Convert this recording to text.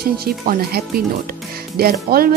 Relationship on a happy note. They are always.